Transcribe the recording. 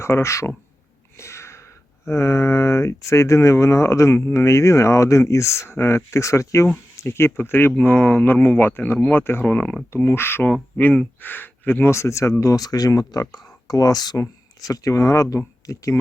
Хорошо. Це єдиний виноград, один, не єдиний, а один із тих сортів, які потрібно нормувати гронами, тому що він відноситься до, скажімо так, класу сортів винограду, які